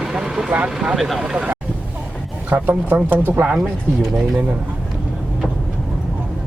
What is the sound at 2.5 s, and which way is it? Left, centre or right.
Speech, right.